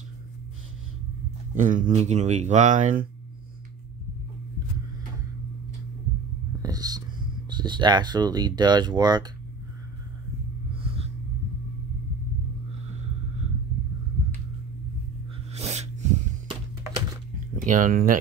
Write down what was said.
And you can rewind. This absolutely does work. You know,